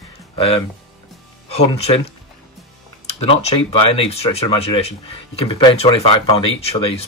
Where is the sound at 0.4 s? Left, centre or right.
Centre.